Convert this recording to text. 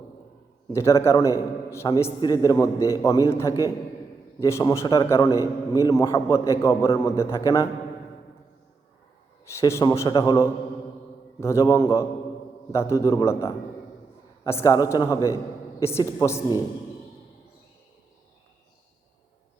যেটার কারণে স্বামী স্ত্রীদের মধ্যে অমিল থাকে, যে সমস্যাটার কারণে মিল মহাব্বত একে অপরের মধ্যে থাকে না, সে সমস্যাটা হলো ধ্বজভঙ্গ, ধাতু দুর্বলতা। আজকে আলোচনা হবে অ্যাসিড ফস নিয়ে।